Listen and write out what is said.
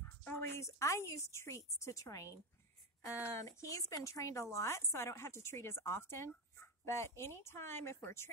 Always, I use treats to train. He's been trained a lot, so I don't have to treat as often. But anytime if we're